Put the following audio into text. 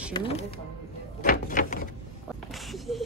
Shoe.